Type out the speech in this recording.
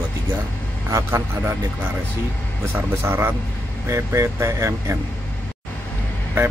23 akan ada deklarasi besar-besaran PPTMN.